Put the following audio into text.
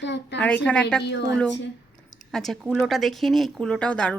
আর এখানে একটা কুলো। আচ্ছা, কুলোটা দেখিয়ে নি, এই কুলোটাও দারুণ।